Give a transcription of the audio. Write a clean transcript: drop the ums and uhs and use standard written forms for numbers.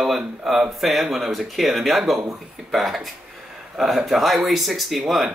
Dylan fan when I was a kid. I mean, I'm going way back to Highway 61.